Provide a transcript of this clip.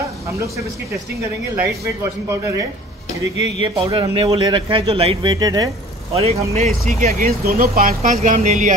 हम लोग सिर्फ इसकी टेस्टिंग करेंगे। Light weight washing powder है, ये देखिए, ये पाउडर हमने वो ले रखा है जो लाइट वेटेड है, और एक हमने इसी के अगेंस्ट दोनों 5-5 ग्राम ले लिया।